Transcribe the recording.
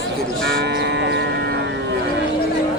30।